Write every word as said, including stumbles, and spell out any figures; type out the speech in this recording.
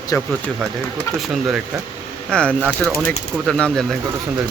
বাচ্চা প্রচুর হয়। দেখেন কত সুন্দর একটা, হ্যাঁ আসলে অনেক কবুতর নাম জানেন, দেখেন কত সুন্দর।